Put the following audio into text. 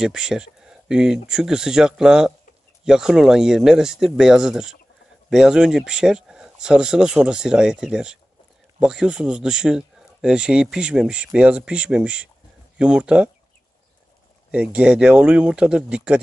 Pişer. Çünkü sıcaklığa yakın olan yer neresidir? Beyazıdır. Beyazı önce pişer, sarısına sonra sirayet eder. Bakıyorsunuz dışı şeyi pişmemiş, beyazı pişmemiş yumurta GDO'lu yumurtadır. Dikkat.